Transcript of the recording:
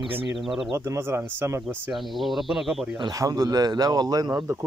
جميل النهارده بغض النظر عن السمك، بس يعني وربنا جبر يعني. الحمد لله. لا والله النهارده.